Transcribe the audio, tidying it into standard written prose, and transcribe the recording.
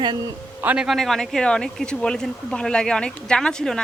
অনেক অনেক অনেকের অনেক কিছু বলেছেন, খুব ভালো লাগে, অনেক জানা ছিল না।